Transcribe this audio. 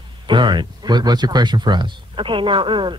All right. What's your question for us? Okay, now,